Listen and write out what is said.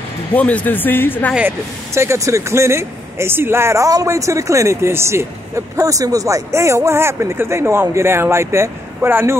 Woman's disease, and I had to take her to the clinic, and she lied all the way to the clinic and shit. The person was like, damn, what happened? Because they know I don't get down like that. But I knew.